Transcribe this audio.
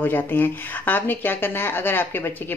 हो जाते हैं। आपने क्या करना है, अगर आपके बच्चे के